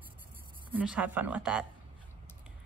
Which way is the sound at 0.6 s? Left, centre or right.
Centre.